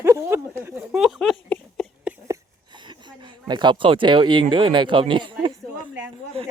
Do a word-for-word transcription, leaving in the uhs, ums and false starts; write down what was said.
นะครับ เข้าใจเอาเองเด้อนะครับนี่ ร่วมแรงร่วมใจ